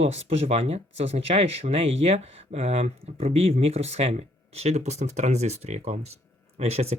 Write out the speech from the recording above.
Споживання, це означає, що в неї є пробій в мікросхемі, чи, допустимо, в транзисторі якомусь. А ще це.